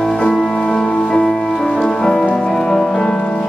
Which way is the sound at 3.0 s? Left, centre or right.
Left.